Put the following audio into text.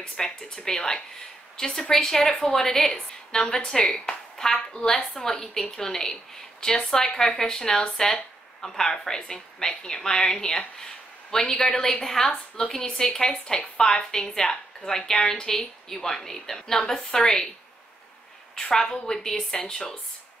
Expect it to be like. Just appreciate it for what it is. Number 2, pack less than what you think you'll need. Just like Coco Chanel said, I'm paraphrasing, making it my own here. When you go to leave the house, look in your suitcase, take 5 things out, because I guarantee you won't need them. Number 3, travel with the essentials.